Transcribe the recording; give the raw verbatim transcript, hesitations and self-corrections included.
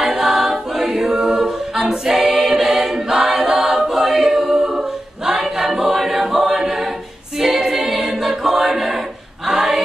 Love for you. I'm saving my love for you. Like that mourner, mourner, sitting in the corner. I.